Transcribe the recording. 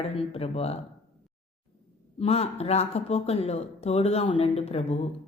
ప్రభువా. మా రాకపోకల్లో తోడుగా ఉండండి ప్రభు.